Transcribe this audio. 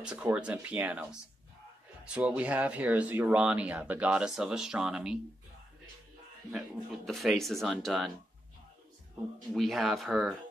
Harpsichords and pianos. So what we have here is Urania, the goddess of astronomy. The face is undone. We have her.